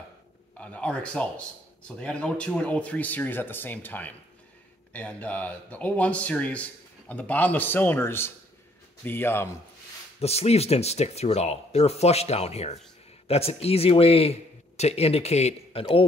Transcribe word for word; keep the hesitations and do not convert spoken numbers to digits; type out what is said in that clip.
On the R X Ls. So they had an oh two and oh three series at the same time. And uh, the oh one series, on the bottom of the cylinders, the, um, the sleeves didn't stick through at all. They were flush down here. That's an easy way to indicate an oh